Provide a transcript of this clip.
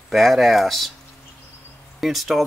Badass. Install